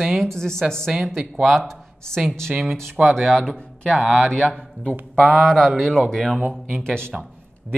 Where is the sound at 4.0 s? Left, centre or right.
Centre.